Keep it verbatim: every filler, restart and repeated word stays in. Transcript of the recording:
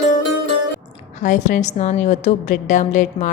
Hi friends, ನಾನು ಇವತ್ತು bread omelette.